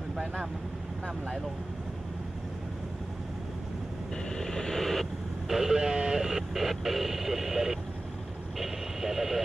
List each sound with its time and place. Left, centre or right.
4.4 s vehicle: centre
5.5 s vehicle: centre
5.8 s radio: right
6.2 s radio: centre
8.5 s vehicle: centre